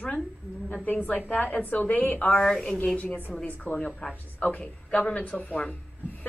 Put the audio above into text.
And things like that. And so they are engaging in some of these colonial practices. Okay, governmental form.